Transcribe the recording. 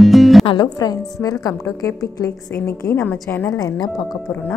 Hello friends, welcome to KP Clicks. இன்றைக்கி நம்ம சேனலில் என்ன பார்க்க போகிறோன்னா,